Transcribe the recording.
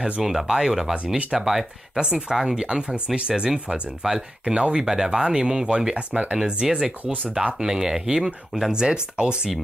Person dabei oder war sie nicht dabei? Das sind Fragen, die anfangs nicht sehr sinnvoll sind, weil genau wie bei der Wahrnehmung wollen wir erstmal eine sehr, sehr große Datenmenge erheben und dann selbst aussieben.